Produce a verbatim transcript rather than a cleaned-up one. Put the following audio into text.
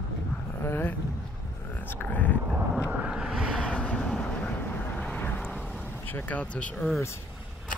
All right, that's great. Check out this earth.